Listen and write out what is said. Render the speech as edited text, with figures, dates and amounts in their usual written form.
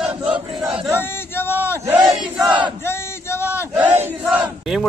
జై జవాన్, జై కిసాన్, జై జవాన్, జై కిసాన్. మేము.